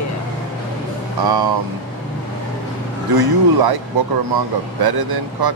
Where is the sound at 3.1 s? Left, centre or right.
Right.